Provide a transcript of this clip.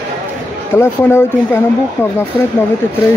Telefone é 81 Pernambuco, 9 na frente, 93.